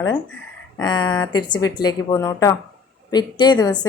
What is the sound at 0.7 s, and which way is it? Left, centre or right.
A woman's voice, centre.